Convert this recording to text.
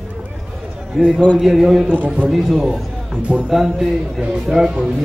Yo he dejado el día de hoy otro compromiso importante de arbitrar por venir.